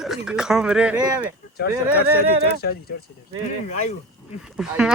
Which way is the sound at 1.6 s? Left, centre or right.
Left.